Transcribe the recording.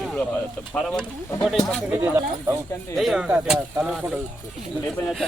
ఇప్పుడు.